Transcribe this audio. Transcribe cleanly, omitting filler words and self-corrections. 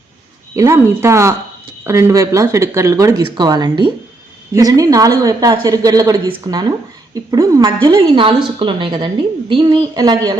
ఇలా మిగతా రెండు వైపులా చెరుకుగడలు కూడా గీసుకోవాలండి. చూడండి, నాలుగు వైపులా చెరుకుగడలు కూడా గీసుకున్నాను. ఇప్పుడు మధ్యలో ఈ నాలుగు సుక్కలు ఉన్నాయి కదండి, దీన్ని ఎలా గీయాలో.